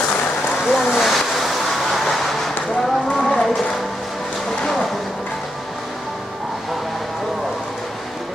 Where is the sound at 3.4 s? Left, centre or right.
Centre.